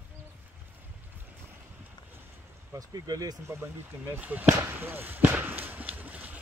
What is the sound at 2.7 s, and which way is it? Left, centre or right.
Speech, right.